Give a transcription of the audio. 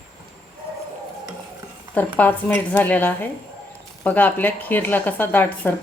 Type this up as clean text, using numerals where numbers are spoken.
तर 5 मिनिट झालेला आहे. बघा आपल्या खीरला कसा दाटसर.